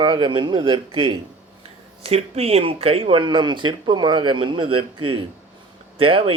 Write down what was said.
மின்னுதற்கு, சிற்பியின் கைவண்ணம் சிற்பமாக மின்னுதற்கு தேவை.